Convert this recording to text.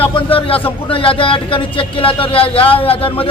आपण जर या संपूर्ण याद्या या ठिकाणी चेक केल्या तर या याद्यांमध्ये.